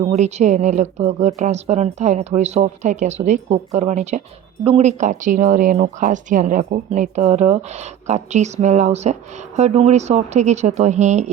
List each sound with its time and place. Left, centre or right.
0.0 s speech: right